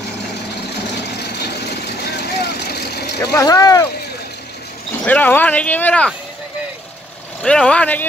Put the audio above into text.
¿Qué pasó? Mira, Juan, aquí, mira. Mira, Juan, aquí.